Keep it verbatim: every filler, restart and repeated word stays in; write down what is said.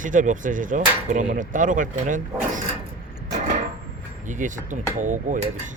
시접이 없어지죠? 그러면은 따로 갈 때는 이게 좀 더 오고 얘도.